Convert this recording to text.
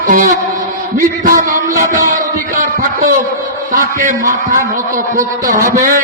মিথ্যা মামলা দেওয়ার অধিকার থাকুক, তাকে মাথা নত করতে হবে।